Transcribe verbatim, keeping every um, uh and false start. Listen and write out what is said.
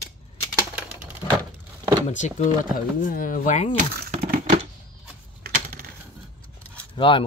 Mình sẽ cưa thử ván nha. Rồi.